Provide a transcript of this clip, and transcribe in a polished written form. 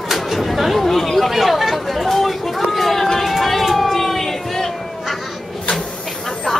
誰もいいカメラ。おーい、こっち見て。はい、チーズ。